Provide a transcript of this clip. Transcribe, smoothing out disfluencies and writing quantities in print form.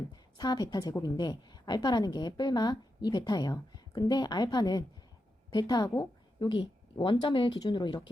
4베타 제곱인데 알파라는 게 뿔마 2베타예요. 근데 알파는 베타하고 여기 원점을 기준으로 이렇게.